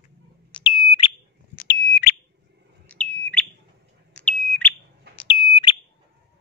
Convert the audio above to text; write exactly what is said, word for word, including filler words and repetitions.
(no speech)